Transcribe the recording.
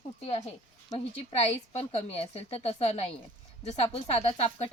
फुटी आहे, मग हिची प्राईस पण कमी असेल, तर तसं नाही आहे. जसं आपण साधा चापकट.